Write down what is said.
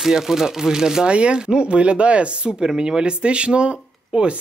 Як вона виглядає? Ну, виглядає супер мінімалістично. Ось.